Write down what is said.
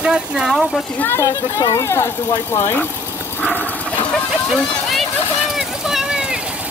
Not now, but you just pass the cone, pass the white line. Wait, move forward, move forward!